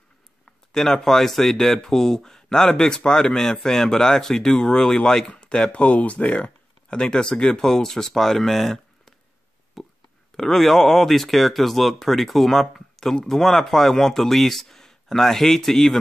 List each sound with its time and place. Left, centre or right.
0.5 s speech: centre
9.8 s a sound: centre
10.3 s speech: centre